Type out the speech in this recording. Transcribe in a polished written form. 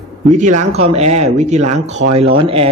วิธีล้างคอมแอร์วิธีล้างคอยล์ร้อนแอร์